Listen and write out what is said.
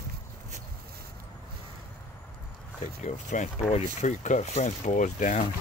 Take your fence board, your pre-cut fence boards down.